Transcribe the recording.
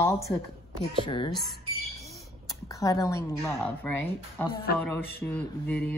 All took pictures. Cuddling love, right? A photo shoot video.